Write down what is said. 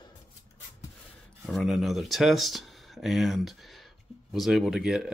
I run another test and was able to get